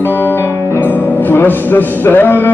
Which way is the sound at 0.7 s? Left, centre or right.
Left.